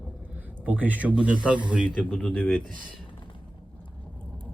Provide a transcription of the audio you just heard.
Поки що буде так горіти, буду дивитись.